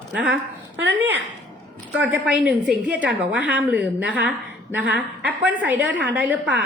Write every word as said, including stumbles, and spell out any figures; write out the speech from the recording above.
นะคะ เพราะฉะนั้นเนี่ย ก่อนจะไปหนึ่งสิ่งที่อาจารย์บอกว่าห้ามลืมนะคะนะคะ apple cider ทานได้หรือเปล่า